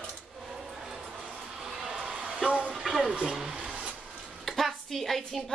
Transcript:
Doors closing. Capacity 18.